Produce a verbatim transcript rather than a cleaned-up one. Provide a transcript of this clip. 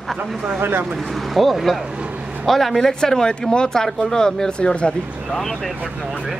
हो ल, अहिले हामी लेक साइडमा यतिकै म चारकोल र मेरो चाहिँ एउटा साथी।